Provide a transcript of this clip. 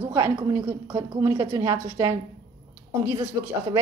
Versuche eine Kommunikation herzustellen, um dieses wirklich aus der Welt